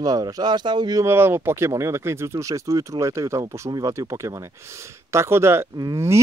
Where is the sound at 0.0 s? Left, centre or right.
Right.